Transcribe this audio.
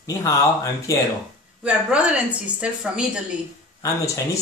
Ni hao, I'm Piero. We are brother and sister from Italy. I'm a Chinese.